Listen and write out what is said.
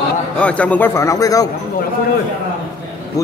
Rồi, chào mừng bát phở nóng đây không?